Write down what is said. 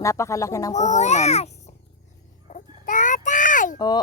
Napakalaki ng puhunan. Tatay! Oo.